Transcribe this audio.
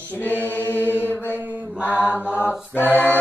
Śliwy, Manocka.